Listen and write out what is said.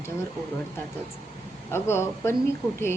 माझ्यावर ओरडतातच. अगं पण मी कुठे?